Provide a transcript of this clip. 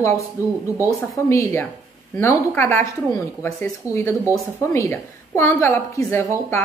Do Bolsa Família, não do cadastro único, vai ser excluída do Bolsa Família. Quando ela quiser voltar,